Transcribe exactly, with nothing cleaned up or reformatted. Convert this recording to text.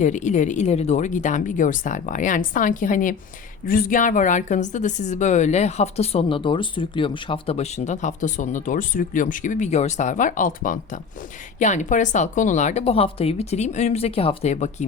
İleri ileri ileri doğru giden bir görsel var. Yani sanki hani rüzgar var arkanızda da sizi böyle hafta sonuna doğru sürüklüyormuş, hafta başından hafta sonuna doğru sürüklüyormuş gibi bir görsel var alt bantta. Yani parasal konularda bu haftayı bitireyim, önümüzdeki haftaya bakayım.